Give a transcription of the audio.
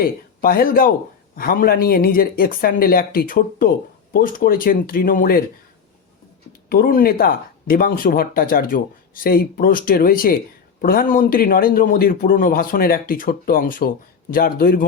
পাহেলগাঁও হামলা নিয়ে নিজের এক্স হ্যান্ডেলে একটি ছোট্ট পোস্ট করেছেন তৃণমূলের তরুণ নেতা দেবাংশু ভট্টাচার্য। সেই পোস্টে রয়েছে প্রধানমন্ত্রী নরেন্দ্র মোদীর পুরনো ভাষণের একটি ছোট্ট অংশ, যার দৈর্ঘ্য।